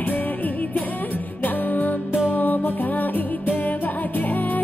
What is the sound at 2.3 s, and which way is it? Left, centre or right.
Music, left.